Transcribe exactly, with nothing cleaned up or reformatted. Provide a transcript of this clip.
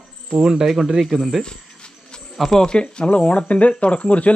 പൂവുണ്ടായിക്കൊണ്ടിരിക്കുന്നുണ്ട്. അപ്പോൾ ഓക്കെ, നമ്മൾ ഓണത്തിന്റെ തുടക്കം കുറിച്ചു.